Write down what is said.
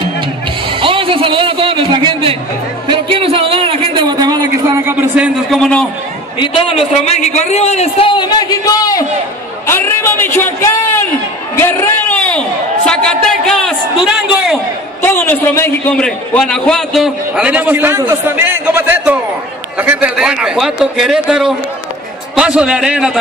Vamos a saludar a toda nuestra gente, pero quiero saludar a la gente de Guatemala que están acá presentes, cómo no. Y todo nuestro México, arriba el Estado de México, arriba Michoacán, Guerrero, Zacatecas, Durango, todo nuestro México, hombre, Guanajuato. A los chilangos también, como Teto, la gente del DF. Guanajuato, Querétaro, Paso de Arena.